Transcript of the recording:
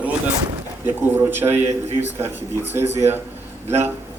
Нагорода, яку вручає Львівська архідієцезія для